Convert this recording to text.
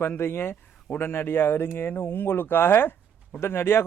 பண்ணுறீங்க, உடனடியாக எடுங்கன்னு உங்களுக்காக உடனடியாக.